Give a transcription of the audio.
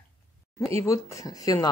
Ну и вот финал.